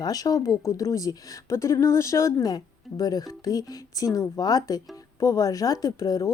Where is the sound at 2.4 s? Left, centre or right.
Left.